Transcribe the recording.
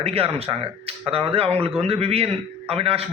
அடிக்க ஆரம்பித்தாங்க. அதாவது அவங்களுக்கு வந்து விவியன் அவினாஷ்.